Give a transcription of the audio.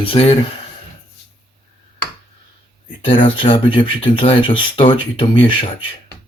Syr. I teraz trzeba bydzie przi tym cały czas stoć i to miyszać.